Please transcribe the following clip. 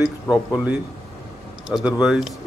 Fix properly, otherwise.